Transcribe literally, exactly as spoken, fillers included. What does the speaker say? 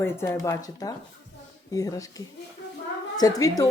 Це я бачу, так? Іграшки. Це твій.